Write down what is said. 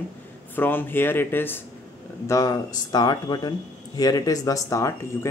From here it is the start button. Here it is the start. You can